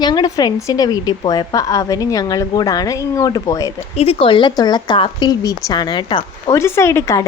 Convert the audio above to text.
ഞങ്ങളുടെ ഫ്രണ്ട്സിന്റെ വീട്ടിൽ പോയപ്പോൾ അവന് ഞങ്ങളും കൂടാണ് ഇങ്ങോട്ട് പോയത്. ഇത് കൊല്ലത്തുള്ള കാപ്പിൽ ബീച്ചാണ് കേട്ടോ. ഒരു സൈഡ് കടൽ.